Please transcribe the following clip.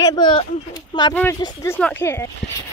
But my brother just does not care.